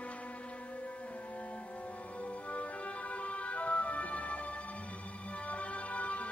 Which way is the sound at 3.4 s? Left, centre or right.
Left.